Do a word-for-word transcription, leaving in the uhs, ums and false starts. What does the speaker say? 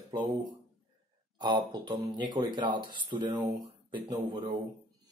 Teplou a potom několikrát studenou pitnou vodou.